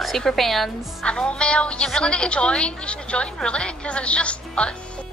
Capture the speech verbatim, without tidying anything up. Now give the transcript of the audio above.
Super fans. I know, Mel, you really need to join. You should join, really, because it's just us.